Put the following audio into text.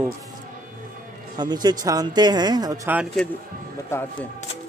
हम इसे छानते हैं और छान के बताते हैं।